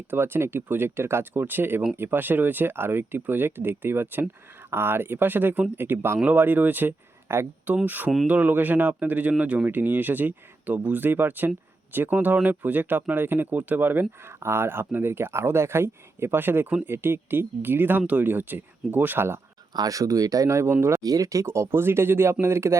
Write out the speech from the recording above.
দেখতে পাচ্ছেন একটি প্রজেক্টের কাজ করছে এবং এপাশে রয়েছে আরও একটি প্রজেক্ট, দেখতেই পাচ্ছেন। আর এপাশে দেখুন একটি বাংলো বাড়ি রয়েছে। একদম সুন্দর লোকেশনে আপনাদের জন্য জমিটি নিয়ে এসেছি। তো বুঝতেই পারছেন যে কোনো ধরনের প্রজেক্ট আপনারা এখানে করতে পারবেন। আর আপনাদেরকে আরও দেখাই, এপাশে দেখুন এটি একটি গিরিধাম তৈরি হচ্ছে, গোশালা। আর শুধু এটাই নয় বন্ধুরা, এর ঠিক অপোজিটে যদি আপনাদেরকে।